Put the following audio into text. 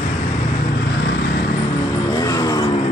(no speech)